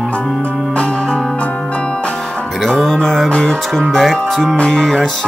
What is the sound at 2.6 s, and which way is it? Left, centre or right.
Music, centre.